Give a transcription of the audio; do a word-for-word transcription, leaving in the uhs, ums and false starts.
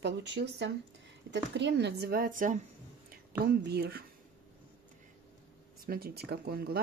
Получился. Этот крем называется пломбир. Смотрите, какой он гладкий.